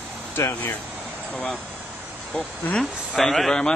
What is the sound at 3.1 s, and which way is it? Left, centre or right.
Speech, centre.